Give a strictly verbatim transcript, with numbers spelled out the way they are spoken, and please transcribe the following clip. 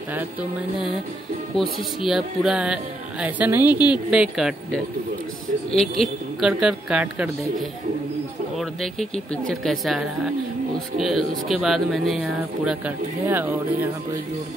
है। तो मैंने कोशिश किया पूरा, ऐसा नहीं है कि एक बैग काट दे, एक एक कर कर काट कर देखे और देखे कि पिक्चर कैसा आ रहा है। उसके उसके बाद मैंने यहाँ पूरा काट लिया और यहाँ पर जोड़।